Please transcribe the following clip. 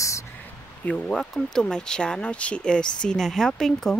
You're welcome to my channel. She is Sina Helping con.